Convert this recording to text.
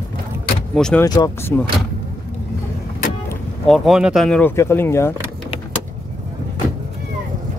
Mashinani choq qismi. Orqa oyna tonirovka qilingan.